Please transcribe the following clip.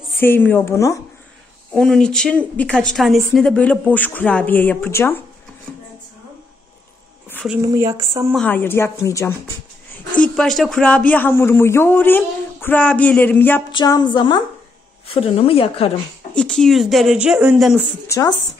Sevmiyor bunu. Onun için birkaç tanesini de böyle boş kurabiye yapacağım. Fırınımı yaksam mı? Hayır, yakmayacağım. İlk başta kurabiye hamurumu yoğurayım. Kurabiyelerimi yapacağım zaman fırınımı yakarım. 200 derece önden ısıtacağız.